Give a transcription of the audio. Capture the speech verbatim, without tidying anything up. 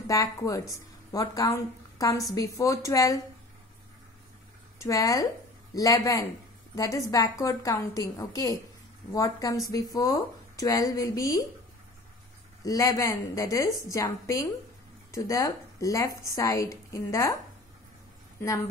Backwards. What count comes before twelve? twelve, eleven. That is backward counting. Okay. What comes before twelve will be eleven. That is jumping to the left side in the number.